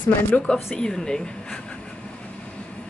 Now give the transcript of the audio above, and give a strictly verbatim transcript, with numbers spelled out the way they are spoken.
Mein Look of the Evening.